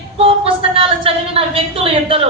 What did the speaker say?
ఎక్కువ పుస్తకాలు చదివిన వ్యక్తులు ఇద్దరు.